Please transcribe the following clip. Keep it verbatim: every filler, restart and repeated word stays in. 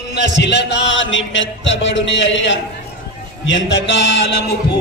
శిలనాని మెత్తబడుని అయ్యా, ఎంతకాలము.